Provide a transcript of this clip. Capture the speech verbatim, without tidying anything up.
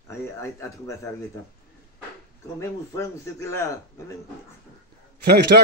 Aí, aí, aí começaram a gritar. Comemos frango, não sei o que lá. Comemos. Frango.